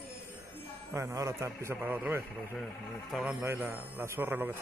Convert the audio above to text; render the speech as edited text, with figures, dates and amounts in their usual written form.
Bueno, ahora empieza a apagar otra vez, pero está hablando ahí la zorra lo que está.